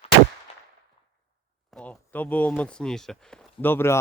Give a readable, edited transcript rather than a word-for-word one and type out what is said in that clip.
O, to było mocniejsze. Dobra.